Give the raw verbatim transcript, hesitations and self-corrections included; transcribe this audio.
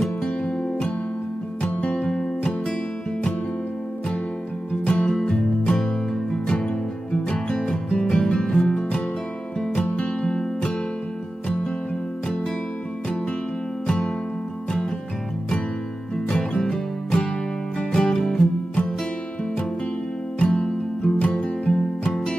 (no speech)